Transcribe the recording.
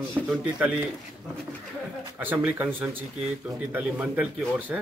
20 Tali assembly constituency की 20 ताली मंडल की ओर से।